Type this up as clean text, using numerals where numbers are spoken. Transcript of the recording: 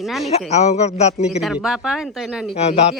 ના નીકળે. આમ કર, દાંત નીકળી જાય. તાર બાપ આવે ને તો ના નીકળે. દાંત.